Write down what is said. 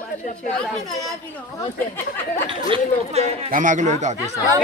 Tamaglo ita te sa.